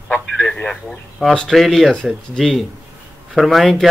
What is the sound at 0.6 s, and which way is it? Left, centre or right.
Speech, centre.